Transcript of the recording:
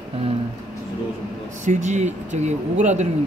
어, 쇠지 저기 오그라드는.